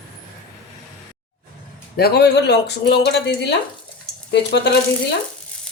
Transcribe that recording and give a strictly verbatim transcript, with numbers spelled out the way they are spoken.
দেখো, আমি এবার লঙ্কা শুকনো লঙ্কাটা দিয়ে দিলাম, তেজপাতাটা দিয়ে দিলাম।